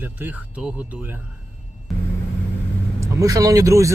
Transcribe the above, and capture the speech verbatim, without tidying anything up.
Для тих, хто годує. А ми, шановні друзі,